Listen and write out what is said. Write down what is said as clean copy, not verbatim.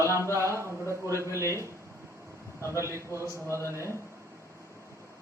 তাহলে আমরা অঙ্কটা করে ফেলি। আমরা লিখবো সমাধানে।